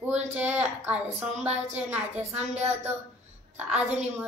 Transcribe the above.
School છે, કાલે સોમવાર છે ને આજે સન્ડે હતો, તો આજની.